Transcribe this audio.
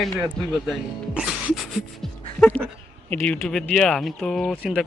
এক জায়গায় দুইবার যাইনি। এটা ইউটিউবে দিয়া আমি তো চিন্তা।